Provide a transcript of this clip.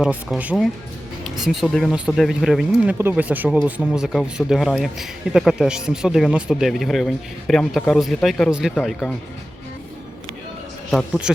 Зараз скажу. 799 гривень. Мені не подобається, що голосно музика всюди грає. І така теж 799 гривень. Прям така розлітайка-розлітайка. Так, тут щось.